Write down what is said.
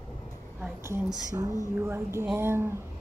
I can see you again.